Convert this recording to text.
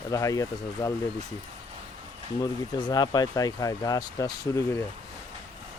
রাহাই গেছে, জাল দিয়ে দিছি। মুরগিতে যা পায় তাই খায়, ঘাস টাস শুরু করে।